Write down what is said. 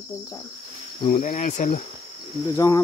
हुँदैन यार सालो। लु जाउँ।